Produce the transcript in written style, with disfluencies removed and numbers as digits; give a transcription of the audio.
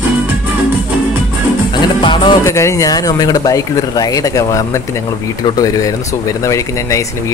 അങ്ങനെ പടമൊക്കെ കഴിഞ്ഞ് ഞാനും അമ്മയും കൂടെ ബൈക്കിലൊരു റൈഡൊക്കെ വന്നിട്ട് ഞങ്ങൾ വീട്ടിലോട്ട് വരുമായിരുന്നു. സോ വരുന്ന വഴിക്ക് ഞാൻ നൈസിന്.